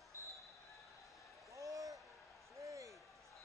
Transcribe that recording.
4-3.